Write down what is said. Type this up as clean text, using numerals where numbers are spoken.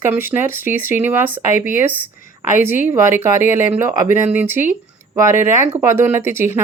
Commissioner Shri Srinivas IPS IG వారి కార్యాలయంలో అభినందించి వారి ర్యాంకు పదోన్నతి చిహ్నం.